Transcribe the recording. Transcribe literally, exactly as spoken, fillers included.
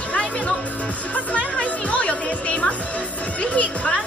にかいめの出発前配信を予定しています。ぜひご覧。